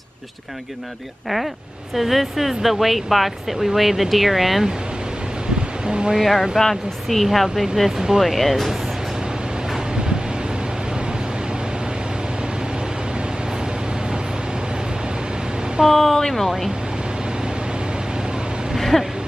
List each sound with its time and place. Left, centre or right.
2.0 s speech: centre
5.9 s speech: right
6.2 s speech: centre
7.2 s speech: centre
15.9 s a sound: centre
18.8 s a sound: centre